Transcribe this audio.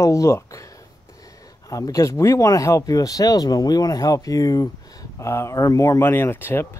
Look, because we want to help you as salesmen. We want to help you earn more money on a tip.